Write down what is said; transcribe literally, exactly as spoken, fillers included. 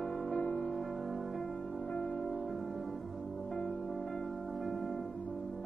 (no speech)